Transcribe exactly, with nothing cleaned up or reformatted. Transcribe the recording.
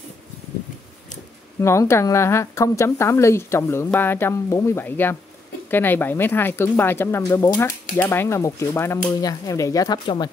Ngọn cần là không chấm tám ly, trọng lượng ba trăm bốn mươi bảy gam. Cái này bảy mét hai, cứng ba chấm năm đến bốn H, giá bán là một triệu ba trăm năm mươi nha. Em để giá thấp cho mình.